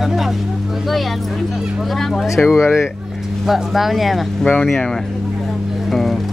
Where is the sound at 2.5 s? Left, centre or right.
Centre.